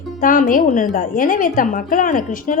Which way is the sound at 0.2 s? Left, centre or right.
Left.